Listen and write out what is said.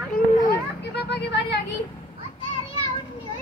पापा की बारी आ गई।